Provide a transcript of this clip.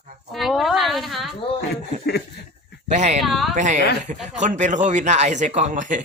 โอ้ย นะคะ ไปให้คนเป็นโควิดนะไอใส่กล้องไว้